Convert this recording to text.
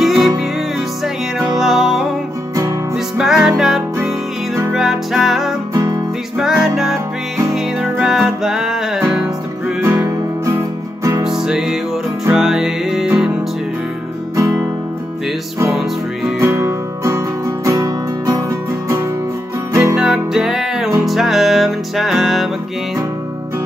Keep you singing along. This might not be the right time. These might not be the right lines to prove or say what I'm trying to. This one's for you. Been knocked down time and time again.